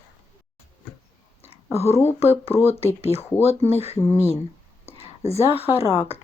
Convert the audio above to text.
Групи протипіхотних мін. За характером.